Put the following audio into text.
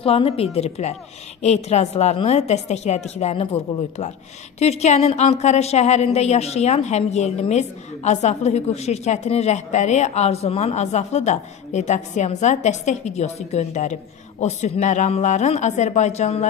Bildiriblər. Etirazlarını dəstəklədiklərini vurğulayıblar. Türkiyənin Ankara şəhərində yaşayan həmyerlimiz Azaflı Hüquq Şirkətinin rəhbəri Arzuman Azaflı da redaksiyamıza dəstək videosu göndərib. O sülh məramların azərbaycanlılara